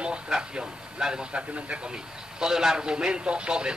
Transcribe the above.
Demostración, la demostración entre comillas, todo el argumento sobre.